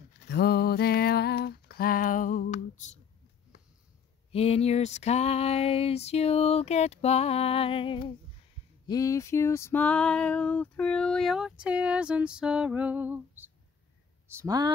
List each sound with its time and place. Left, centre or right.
0.3 s music: left
4.3 s a sound: left
8.8 s female singing: centre
14.2 s speech: centre